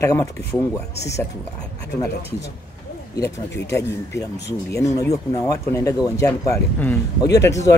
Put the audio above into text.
Hata kama tukifungwa sisi hatuna tatizo, ila tunachohitaji mpira mzuri. Yaani unajua kuna watu wanaendaga uwanjani pale. Unajua tatizo.